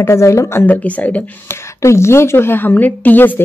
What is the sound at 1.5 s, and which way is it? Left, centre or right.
Speech, left.